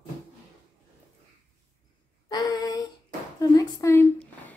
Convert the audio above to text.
Bye! Till next time.